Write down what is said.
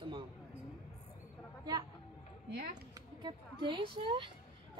Ja. Ja? Ik heb deze.